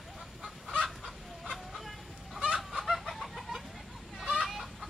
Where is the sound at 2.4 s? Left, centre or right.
Right.